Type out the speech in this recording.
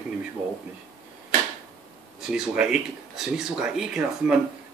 Nämlich überhaupt nicht. Das finde ich sogar ekelhaft, wenn man.